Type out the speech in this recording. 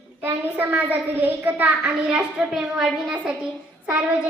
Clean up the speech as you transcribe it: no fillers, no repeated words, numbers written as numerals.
त्यांनी समाजातील एकता आणि राष्ट्रप्रेम वाढविण्यासाठी सार्वजनिक.